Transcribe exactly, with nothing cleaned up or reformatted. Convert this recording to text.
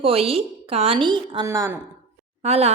కోయి కానీ అన్నాను. అలా.